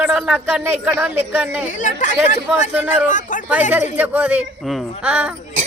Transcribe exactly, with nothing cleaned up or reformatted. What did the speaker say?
వాళ్ళు అక్కడనే, ఇక్కడ వాళ్ళు ఇక్కడనే తెచ్చిపోస్తున్నారు, పైసలు ఇచ్చకోది. ఆ.